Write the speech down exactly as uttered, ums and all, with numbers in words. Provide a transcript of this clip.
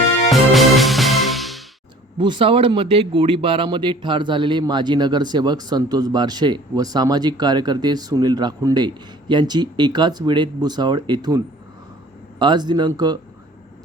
भुसावळमध्ये गोळीबारामध्ये ठार झालेले माजी नगरसेवक संतोष बारशे व सामाजिक कार्यकर्ते सुनील राखुंडे यांची एकाच वेळेत भुसावळ येथून आज दिनांक.